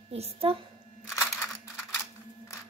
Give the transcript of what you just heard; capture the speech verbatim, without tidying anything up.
Listo.